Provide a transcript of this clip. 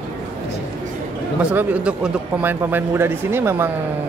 Mas Robi, untuk pemain-pemain muda di sini memang